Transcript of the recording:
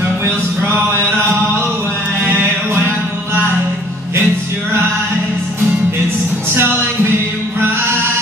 And we'll throw it all away when the light hits your eyes. It's telling me right.